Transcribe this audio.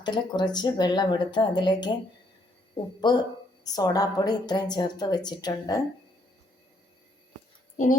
അതിൽ കുറച്ച് വെള്ളമെടുത്ത് അതിലേക്ക് ഉപ്പ്, സോഡാപ്പൊടി ഇത്രയും ചേർത്ത് വെച്ചിട്ടുണ്ട്. ഇനി